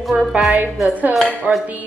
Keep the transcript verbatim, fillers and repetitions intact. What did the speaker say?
Over by the tub are these.